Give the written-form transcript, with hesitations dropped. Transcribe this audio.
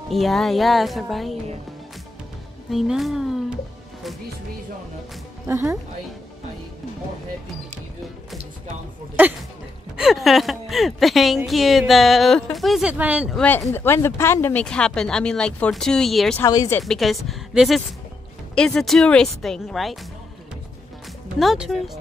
Yeah, survive. I know. For this reason, I'm more happy to give you a discount for the picture. Thank you, though. How is it when the pandemic happened? I mean, like for 2 years, how is it? Because this is a tourist thing, right? No tourist.